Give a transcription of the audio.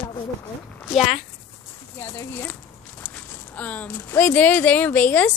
Yeah. Yeah, they're here. Wait, they're in Vegas?